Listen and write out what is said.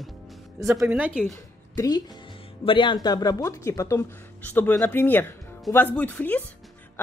Запоминайте три варианта обработки, потом, чтобы, например, у вас будет флис,